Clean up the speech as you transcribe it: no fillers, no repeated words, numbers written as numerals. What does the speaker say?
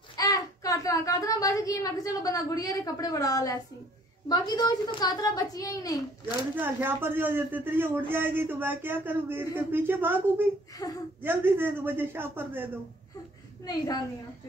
ए कातरा कातरा बच गई। मैं चलो बंदा गुड़िया दे कपड़े बड़ा लैसी, बाकी तो तो कातरा बचियां ही नहीं। जल्दी से शापर जो ये तितलियां उड़ जाएगी तो मैं क्या करूंगी, इनके पीछे भागूंगी। जल्दी दे दो मुझे, शापर दे दो। नहीं जानी।